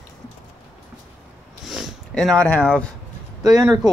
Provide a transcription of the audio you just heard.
And not have the intercooler.